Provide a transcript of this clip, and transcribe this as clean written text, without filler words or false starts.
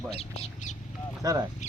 સરસ.